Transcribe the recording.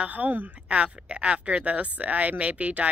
Home after this. I may be